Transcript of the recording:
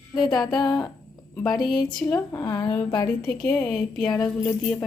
দাদা বাড়ি গিয়েছিল, আর বাড়ি থেকে এই পেয়ারাগুলো দিয়ে।